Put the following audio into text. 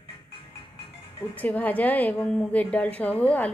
উচ্ছে ভাজা এবং মুগের ডাল সহ আলু।